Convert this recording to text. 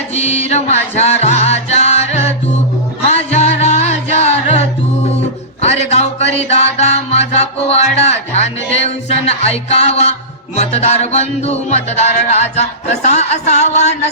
जीर माझ्या राजा र तू, माझ्या राजा र तू. अरे गावकरी दादा, माझा पोवाडा ध्यान देऊन सन ऐकावा. मतदार बंधू, मतदार राजा कसा असावा.